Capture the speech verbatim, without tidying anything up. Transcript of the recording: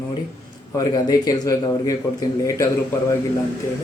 ನೋಡಿ ಅವ್ರಿಗೆ ಅದೇ ಕೆಲಸ ಅವ್ರಿಗೆ ಕೊಡ್ತೀನಿ, ಲೇಟ್ ಆದರೂ ಪರವಾಗಿಲ್ಲ ಅಂತೇಳಿ.